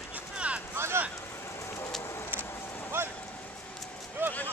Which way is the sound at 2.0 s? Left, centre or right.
Left.